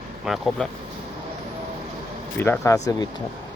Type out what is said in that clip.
มาครบแล้ว วีระคาร์เซอร์วิสครับ